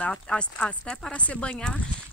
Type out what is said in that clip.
Até para se banhar.